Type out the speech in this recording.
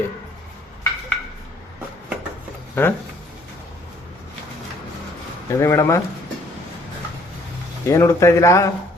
ಹಾಂ, ಅದೇ ಮೇಡಮ್ಮ, ಏನು ಹುಡುಕ್ತಾ ಇದ್ದಿಲ್ಲ?